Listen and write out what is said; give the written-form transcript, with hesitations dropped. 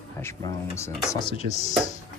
Hash browns and sausages.